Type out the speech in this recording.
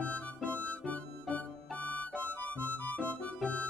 (no speech)